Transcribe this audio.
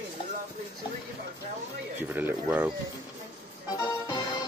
Give it a little whirl.